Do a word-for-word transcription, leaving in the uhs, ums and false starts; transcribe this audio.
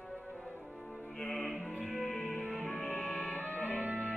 Neanch'io l'ho capito.